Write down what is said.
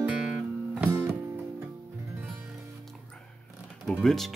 Well, Vince